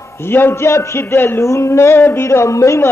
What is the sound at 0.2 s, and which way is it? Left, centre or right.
A man's voice, left.